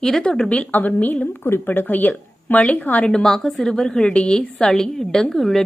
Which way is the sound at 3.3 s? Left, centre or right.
Centre.